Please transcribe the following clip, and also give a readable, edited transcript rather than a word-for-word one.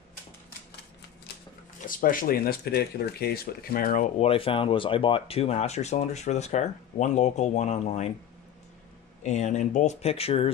Especially in this particular case with the Camaro, what I found was I bought two master cylinders for this car, one local, one online. And in both pictures,